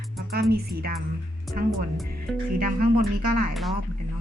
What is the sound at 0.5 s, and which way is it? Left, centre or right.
Speech, right.